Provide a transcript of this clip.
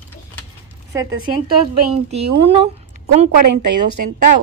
721 con 42 centavos.